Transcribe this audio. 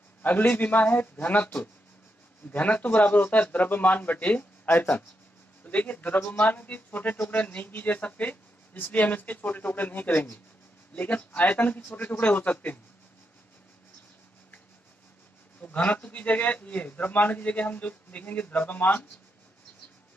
अगली विमा है घनत्व। घनत्व बराबर होता है द्रव्यमान बटे आयतन। तो देखिए द्रव्यमान के छोटे टुकड़े नहीं किए जा सकते, इसलिए हम इसके छोटे टुकड़े नहीं करेंगे, लेकिन आयतन के छोटे टुकड़े हो सकते हैं। तो घनत्व की जगह ये द्रव्यमान की जगह हम जो लिखेंगे द्रव्यमान।